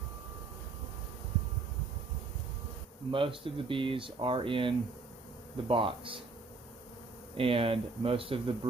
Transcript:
Most of the bees are in the box, and most of the